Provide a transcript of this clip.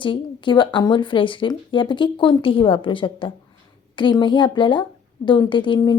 किंवा Amul fresh cream यापैकी कोणतीही वापरू शकता. क्रीमही आपल्याला 2 ते 3 मिनिटं.